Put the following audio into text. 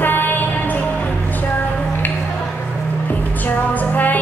Painting pictures, pictures.